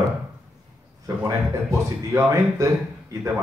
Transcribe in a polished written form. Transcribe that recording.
Se pone expositivamente y te